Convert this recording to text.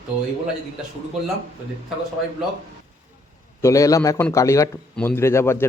তো এই বলে আজ দিনটা শুরু করলাম। তো দেখতে থাকো সবাই ব্লগ। চলে এলাম এখন কালীঘাট মন্দিরে যাবার যে।